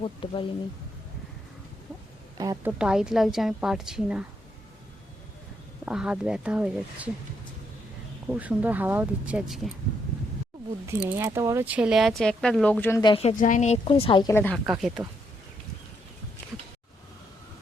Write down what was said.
করতে পারিনি, এত টাইট লাগছে আমি পারছি না, হাত ব্যথা হয়ে যাচ্ছে। খুব সুন্দর হাওয়াও দিচ্ছে আজকে। বুদ্ধি নেই, এত বড় ছেলে আছে, একটা লোকজন দেখে যায়নি, এক্ষুনি সাইকেলে ধাক্কা খেত।